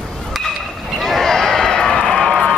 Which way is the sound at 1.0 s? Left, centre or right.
Centre.